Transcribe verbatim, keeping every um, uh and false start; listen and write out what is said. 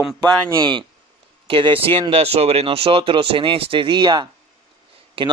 Acompañe, que descienda sobre nosotros en este día, que no